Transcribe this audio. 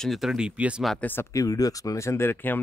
जितने डीपीएस में आते हैं सबके वीडियो एक्सप्लेनेशन दे रखे हैं हमने।